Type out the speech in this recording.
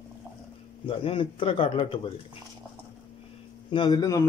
ഇതാ ഞാൻ ഇത്ര കടല ഇട്ട പോലെ. ഇനി അതിൽ നമ്മൾ